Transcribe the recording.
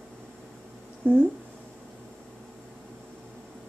Hmm?